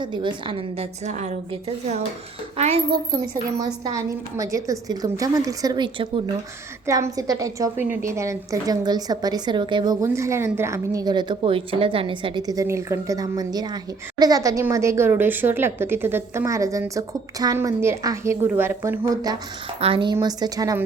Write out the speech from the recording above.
दिवस आनंदाचा, आरोग्याचा जावो. I hope तुम्ही सगळे मस्त आणि मजेत असतील. तुमच्यामधील सर्व इच्छा पूर्ण हो. तर आमचं इथं statue of unity, त्यानंतर जंगल सफारी सर्व काही बघून झाल्यानंतर आम्ही निघालो होतो पोईचीला जाण्यासाठी. तिथं नीलकंठधाम मंदिर आहे. पुढे जाताना मध्ये गरुडेश्वर लागतं, तिथं दत्त महाराजांचं खूप छान मंदिर आहे. गुरुवार पण होता आणि मस्त छान.